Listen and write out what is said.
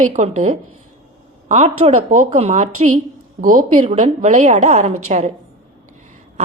கொண்டு ஆற்றோட போக்க மாற்றி கோபியர்களுடன் விளையாட ஆரம்பிச்சாரு.